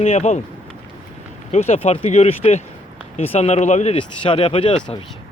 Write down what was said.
Yapalım. Yoksa farklı görüşte insanlar olabilir. İstişare yapacağız tabii ki.